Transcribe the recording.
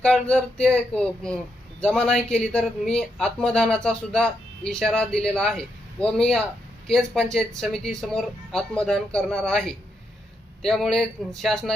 काळ जर ते जमा नाही केली तर मी आत्मदहनाचा सुद्धा इशारा दिलेला आहे व मी केज पंचायत समितीसमोर आत्मदहन करणार आहे. त्यामुळे शासना.